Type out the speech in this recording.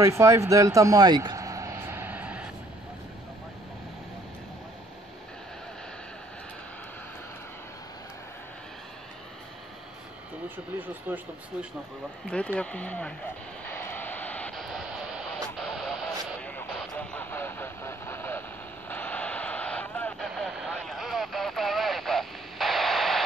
5 Delta Mike. Ты лучше ближе стой, чтобы слышно было. Да это я понимаю.